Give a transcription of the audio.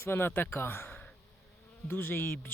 Вона така. Дуже її.